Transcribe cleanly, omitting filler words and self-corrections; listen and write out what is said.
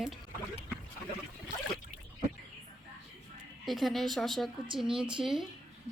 এখানে শসা কুচি নিয়েছি।